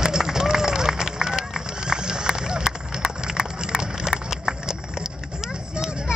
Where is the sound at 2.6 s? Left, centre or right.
Centre.